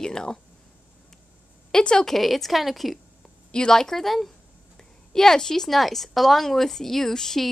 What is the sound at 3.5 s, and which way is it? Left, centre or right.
A woman's voice, centre.